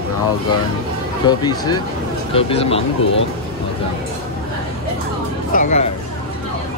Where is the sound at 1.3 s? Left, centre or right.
Centre.